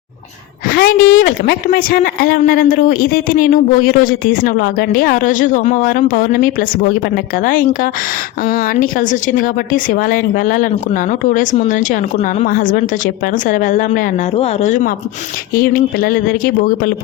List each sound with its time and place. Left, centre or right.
0.7 s speech: left